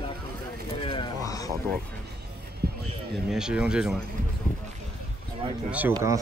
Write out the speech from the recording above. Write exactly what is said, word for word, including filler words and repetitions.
哇，好多了。里面是用这种不锈钢。